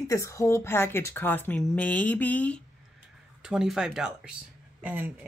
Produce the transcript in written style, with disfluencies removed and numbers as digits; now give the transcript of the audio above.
This whole package cost me maybe $25. And